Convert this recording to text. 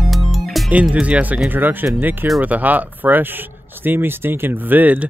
Enthusiastic introduction, Nick here with a hot, fresh, steamy, stinking vid.